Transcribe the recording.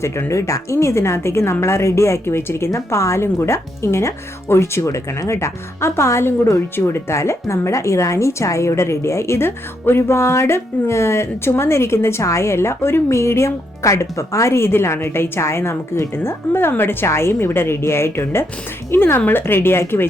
കൊടുത്തിട്ടുണ്ട് കേട്ടോ. ഇനി ഇതിനകത്തേക്ക് നമ്മൾ ആ റെഡിയാക്കി വെച്ചിരിക്കുന്ന പാലും കൂടെ ഇങ്ങനെ ഒഴിച്ചു കൊടുക്കണം കേട്ടോ. ആ പാലും കൂടെ ഒഴിച്ചു കൊടുത്താൽ നമ്മുടെ ഇറാനി ചായ ഇവിടെ റെഡിയായി. ഇത് ഒരുപാട് ചുമന്നിരിക്കുന്ന ചായയല്ല, ഒരു മീഡിയം കടുപ്പം ആ രീതിയിലാണ് കേട്ടോ ഈ ചായ നമുക്ക് കിട്ടുന്നത്. അപ്പോൾ നമ്മുടെ ചായയും ഇവിടെ റെഡിയായിട്ടുണ്ട്. ഇനി നമ്മൾ റെഡിയാക്കി.